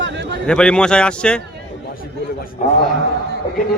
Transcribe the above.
Referee মশাই আসছে।